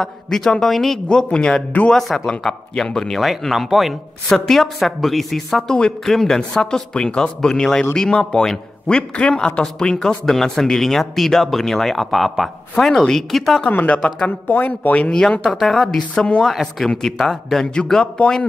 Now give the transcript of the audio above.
Di contoh ini gue punya dua set lengkap yang bernilai 6 poin. Setiap set berisi satu whipped cream dan satu sprinkles bernilai 5 poin. Whipped cream atau sprinkles dengan sendirinya tidak bernilai apa-apa. Finally, kita akan mendapatkan poin-poin yang tertera di semua es krim kita dan juga poin.